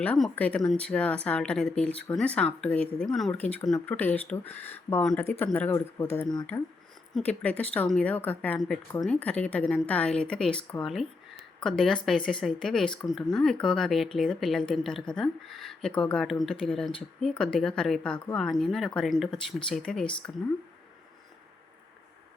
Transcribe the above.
ముక్క అయితే మంచిగా సాల్ట్ అనేది పీల్చుకొని సాఫ్ట్గా అవుతుంది. మనం ఉడికించుకున్నప్పుడు టేస్ట్ బాగుంటుంది, తొందరగా ఉడికిపోతుంది అనమాట. ఇంక ఇప్పుడైతే స్టవ్ మీద ఒక ప్యాన్ పెట్టుకొని కర్రీకి తగినంత ఆయిల్ అయితే వేసుకోవాలి. కొద్దిగా స్పైసెస్ అయితే వేసుకుంటున్నా, ఎక్కువగా వేయట్లేదు, పిల్లలు తింటారు కదా, ఎక్కువ ఘాటు ఉంటే తినరని చెప్పి కొద్దిగా కరివేపాకు, ఆనియన్, ఒక 2 పచ్చిమిర్చి అయితే వేసుకున్నా.